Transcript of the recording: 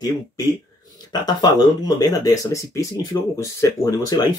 T, um P, pra tá falando uma merda dessa, né? Esse P significa alguma coisa, se é porra nenhuma, sei lá.